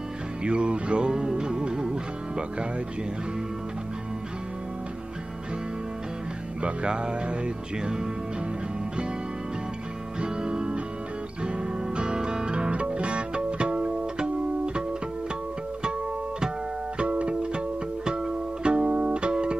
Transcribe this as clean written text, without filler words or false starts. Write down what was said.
You'll go, Buckeye Jim. Buckeye Jim.